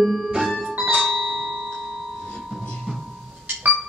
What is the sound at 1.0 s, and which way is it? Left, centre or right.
Bell, centre.